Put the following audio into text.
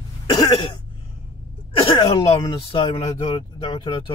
الله من الصائم له دعوة لا.